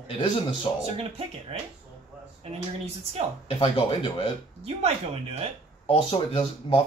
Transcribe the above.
It is in the soul. So you're gonna pick it, right? And then you're gonna use its skill. If I go into it. You might go into it. Also, it doesn't.